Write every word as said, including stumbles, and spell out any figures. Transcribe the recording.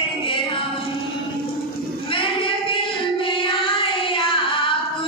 हम महफिल में आए आप।